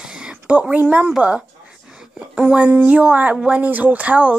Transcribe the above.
But remember, when you're at Wendy's Hotel,